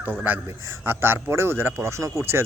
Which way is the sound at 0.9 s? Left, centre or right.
Right.